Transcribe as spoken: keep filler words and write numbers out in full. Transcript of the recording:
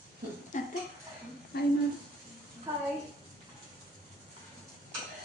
ಅತ್ತೆ, ಹಾಯ್ ಮಾಡು. ಹಾಯ್.